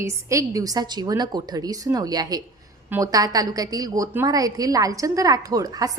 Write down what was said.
एक दिवसाची वनकोठडी सुनावली आहे. मोताळा तालुक्यातील गोतमारा येथील लालचंद राठोड हा.